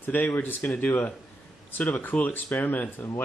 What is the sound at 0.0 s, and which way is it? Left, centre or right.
Speech, left.